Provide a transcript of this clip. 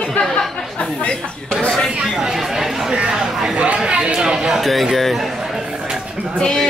Gang, gang.